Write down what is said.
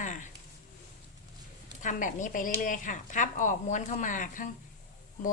ทำแบบนี้ไปเรื่อยๆค่ะ พับออกม้วนเข้ามาข้าง